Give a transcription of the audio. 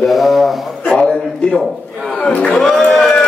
Saudara Valentino.